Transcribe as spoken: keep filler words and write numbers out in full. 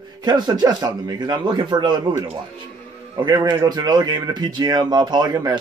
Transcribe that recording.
Kind of suggest something to me, because I'm looking for another movie to watch. Okay, we're gonna go to another game in the P G M uh, Polygon Master.